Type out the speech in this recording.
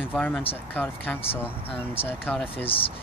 Environment at Cardiff Council, and Cardiff is